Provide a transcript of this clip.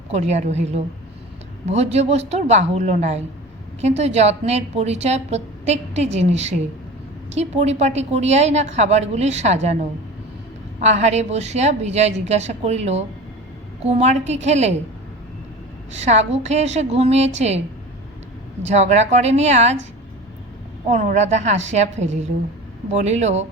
করিয়া রহিল। ভোজ্যবস্তুর বাহুল্য নাই, কিন্তু যত্নের পরিচয় প্রত্যেকটি জিনিসে। কি পরিপাটি করিয়াই না খাবারগুলি সাজানো। আহারে বসিয়া বিজয় জিজ্ঞাসা করিল, কুমার কি খেলে? সাগু খেয়ে সে ঘুমিয়েছে। ঝগড়া করেনি আজ? অনুরাধা হাসিয়া ফেলিল, বলিল,